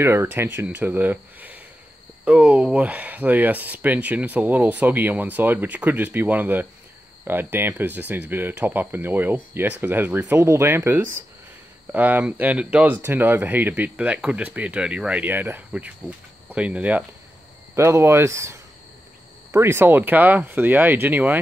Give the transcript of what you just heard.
Bit of attention to the suspension. It's a little soggy on one side, which could just be one of the dampers just needs a bit of top up in the oil. Yes, because it has refillable dampers. And it does tend to overheat a bit, but that could just be a dirty radiator, which will clean it out. But otherwise, pretty solid car for the age anyway.